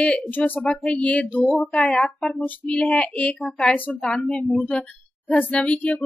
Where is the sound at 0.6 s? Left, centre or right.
Centre.